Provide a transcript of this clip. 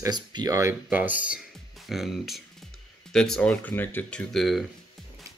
SPI bus, and that's all connected to the